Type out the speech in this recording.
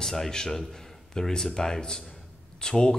Conversation, there is about talking.